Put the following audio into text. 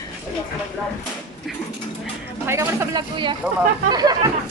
Hi ka muna sa vlog, kuya.